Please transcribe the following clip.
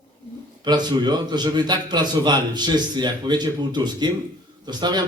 Pracują, to żeby tak pracowali wszyscy, jak w powiecie pułtuskim, to stawiam.